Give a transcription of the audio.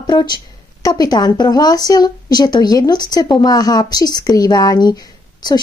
Proč, kapitán prohlásil, že to jednotce pomáhá při skrývání, což